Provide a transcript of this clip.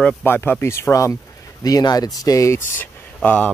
Buy puppies from the United States.